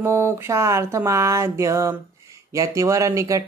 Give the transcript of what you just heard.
मोक्षार्थमाद्य यतिवर निकट.